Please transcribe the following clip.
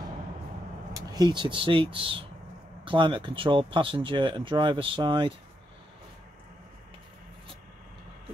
Heated seats, climate control, passenger and driver side.